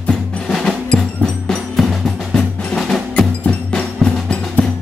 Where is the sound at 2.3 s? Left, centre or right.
Centre.